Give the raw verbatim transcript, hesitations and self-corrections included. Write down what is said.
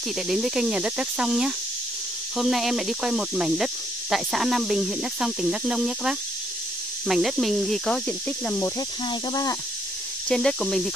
Chị đã đến với kênh Nhà đất Đắk Song nhé. Hôm nay em lại đi quay một mảnh đất tại xã Nam Bình, huyện Đắk Song, tỉnh Đắk Nông nhé các bác. Mảnh đất mình thì có diện tích là một héc hai các bác ạ. Trên đất của mình thì